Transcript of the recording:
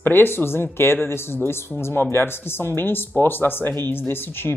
Preços em queda desses dois fundos imobiliários que são bem expostos a CRIs desse tipo.